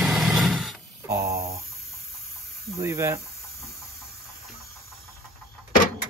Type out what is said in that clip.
Aw, believe that?